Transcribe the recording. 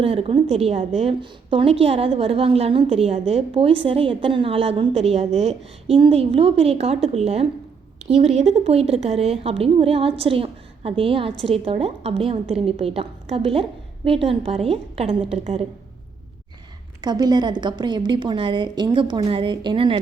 இருக்குன்னு தெரியாது, துணைக்கு யாராவது வருவாங்களான்னு தெரியாது, போய் சேர எத்தனை நாளாகும்னு தெரியாது. இந்த இவ்வளோ பெரிய காட்டுக்குள்ளே இவர் எதுக்கு போயிட்டுருக்காரு அப்படின்னு ஒரே ஆச்சரியம். அதே ஆச்சரியத்தோடு அப்படியே அவன் திரும்பி போயிட்டான். கபிலர் வேட்டுவன் பாறையை கடந்துட்டுருக்காரு. கபிலர் அதுக்கப்புறம் எப்படி போனார், எங்கே போனார், என்ன